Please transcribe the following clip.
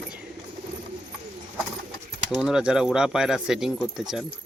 তো বন্ধুরা, যারা ওরা পায়রা সেটিং করতে চান,